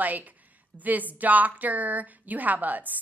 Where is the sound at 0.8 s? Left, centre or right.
Right.